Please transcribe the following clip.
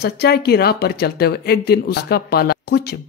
सच्चाई की राह पर चलते हुए एक दिन उसका पाला कुछ।